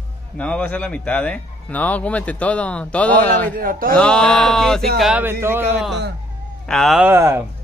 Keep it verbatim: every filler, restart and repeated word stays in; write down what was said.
No, va a ser la mitad, ¿eh? No, cómete todo, todo. Oh, la mitad, todo. No, sí cabe todo. sí, Sí cabe todo. Ah.